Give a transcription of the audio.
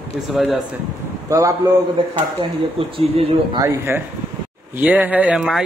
इस वजह से। तो अब आप लोगों को दिखाते हैं ये कुछ चीज़ें जो आई है। ये है MI।